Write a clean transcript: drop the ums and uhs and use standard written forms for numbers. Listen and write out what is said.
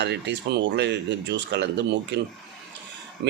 அரை டீஸ்பூன் உருளைக்கிழங்கு ஜூஸ் கலந்து மூக்கின்.